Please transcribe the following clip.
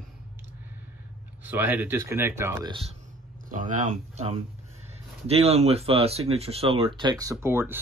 So I had to disconnect all this. So now I'm dealing with Signature Solar tech support to